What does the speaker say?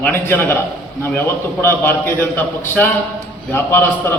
ವಾಣಿಜ್ಯ ನಗರ. ನಾವು ಯಾವತ್ತೂ ಕೂಡ ಭಾರತೀಯ ಜನತಾ ಪಕ್ಷ ವ್ಯಾಪಾರಸ್ಥರ.